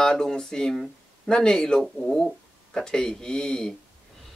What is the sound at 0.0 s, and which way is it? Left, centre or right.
Speech, centre.